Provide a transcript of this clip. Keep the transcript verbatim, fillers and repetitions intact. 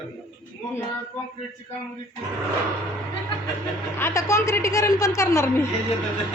मोकळ्या कॉन्क्रीटची कामं घेतली. आता कॉन्क्रिटीकरण पण करणार मी.